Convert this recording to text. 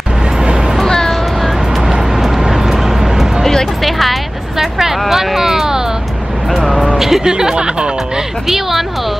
Hello. Would you like to say hi? This is our friend, Wonho. Hello. The Wonho. The Wonho.